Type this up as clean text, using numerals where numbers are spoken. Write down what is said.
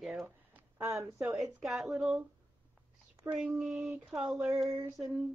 Do. So it's got little springy colors and